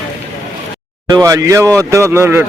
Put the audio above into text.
വലിയ പോത്ത് വന്നിട്ടുണ്ട്.